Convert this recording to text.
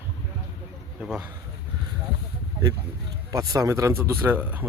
हे पहा, एक 5-6 मित्रांचं दुसऱ्या.